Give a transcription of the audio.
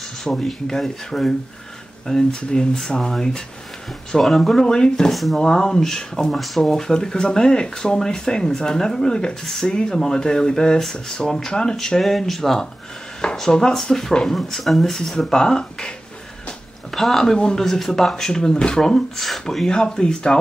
So that you can get it through and into the inside. So, and I'm going to leave this in the lounge on my sofa because I make so many things and I never really get to see them on a daily basis. So I'm trying to change that. So that's the front and this is the back. A part of me wonders if the back should have been the front, but you have these doubts.